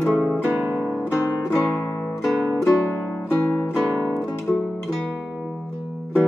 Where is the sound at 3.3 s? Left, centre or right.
Left.